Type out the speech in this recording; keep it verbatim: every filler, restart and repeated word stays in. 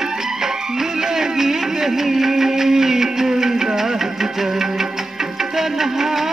मिलेगी कहीं कोई राह गुजर तन्हा।